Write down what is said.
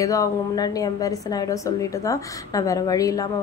ஏதோ அவங்க முன்னாடி நீ எம்பாரிசன் ஆகிடும் சொல்லிட்டு தான் நான் வேறு வழி இல்லாமல்.